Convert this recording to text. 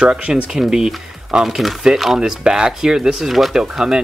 Instructions can fit on this back here. This is what they'll come in.